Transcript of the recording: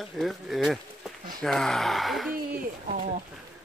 예, 예. 야. 여기.